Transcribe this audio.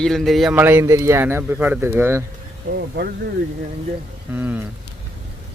வெயிலும் தெரியா மழையும் தெரியான்னு அப்படி படுத்துருக்கு. ஓ, படுத்து இங்கே. ம்.